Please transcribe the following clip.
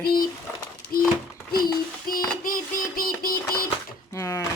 Beep, beep, beep, beep, beep, beep, beep, beep, beep.